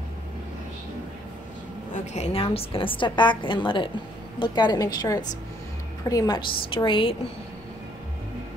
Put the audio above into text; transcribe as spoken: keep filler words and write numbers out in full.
Okay, now I'm just gonna step back and let it look at it, make sure it's pretty much straight.